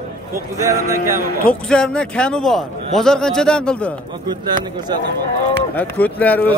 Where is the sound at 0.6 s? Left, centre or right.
Centre.